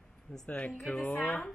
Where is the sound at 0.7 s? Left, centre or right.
Centre.